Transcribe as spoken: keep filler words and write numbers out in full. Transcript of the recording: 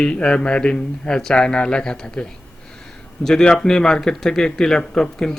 Made in China লেখা থাকে। যদি আপনি মার্কেট থেকে একটি ল্যাপটপ কিনতে